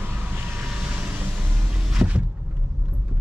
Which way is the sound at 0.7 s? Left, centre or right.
Centre.